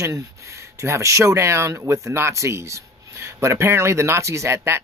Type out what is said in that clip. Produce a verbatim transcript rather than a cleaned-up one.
To have a showdown with the Nazis. But apparently the Nazis at that